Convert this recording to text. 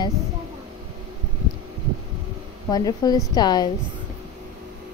Wonderful styles.